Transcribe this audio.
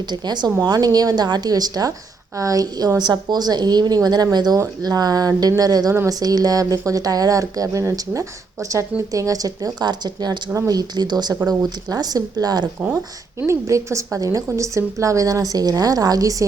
இருக்கேன். ஸோ மார்னிங்கே வந்து ஆட்டி வச்சிட்டா சப்போஸ் ஈவினிங் வந்து நம்ம எதுவும் டின்னர் எதுவும் நம்ம செய்யலை, அப்படி கொஞ்சம் டயர்டாக இருக்குது அப்படின்னு நினச்சிங்கன்னா ஒரு சட்னி, தேங்காய் சட்னியோ கார சட்னியோ அரைச்சிக்கூட நம்ம இட்லி தோசை கூட ஊற்றிக்கலாம். சிம்பிளாக இருக்கும். இன்றைக்கி பிரேக்ஃபாஸ்ட் பார்த்திங்கன்னா கொஞ்சம் சிம்பிளாகவே தான் நான் செய்கிறேன். ராகி.